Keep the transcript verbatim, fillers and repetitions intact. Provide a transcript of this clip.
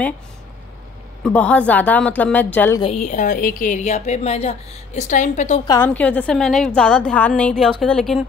बहुत ज़्यादा मतलब मैं जल गई एक एरिया पे। मैं जा इस टाइम पे तो काम की वजह से मैंने ज़्यादा ध्यान नहीं दिया उसके अंदर, लेकिन।